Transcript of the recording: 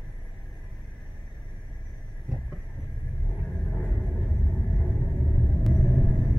(no speech)